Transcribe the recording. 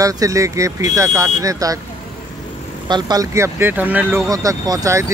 से लेके फीता काटने तक पल पल की अपडेट हमने लोगों तक पहुंचाई थी।